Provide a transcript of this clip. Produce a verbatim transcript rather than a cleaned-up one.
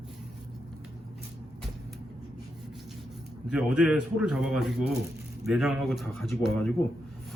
이제 어제 소를 잡아가지고 내장하고 다 가지고 와가지고.